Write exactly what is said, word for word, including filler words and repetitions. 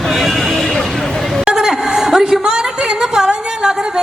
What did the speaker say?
അതിനെ ഒരു ഹ്യൂമാനിറ്റി എന്ന് പറഞ്ഞാൽ അതിന്.